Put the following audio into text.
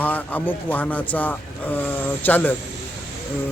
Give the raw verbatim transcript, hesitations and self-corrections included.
हा अमुक वाहनाचा अ, चालक.